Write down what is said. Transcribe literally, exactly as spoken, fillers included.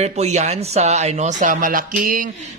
Po yan sa ano sa malaking.